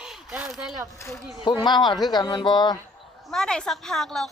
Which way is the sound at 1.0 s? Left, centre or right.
Centre.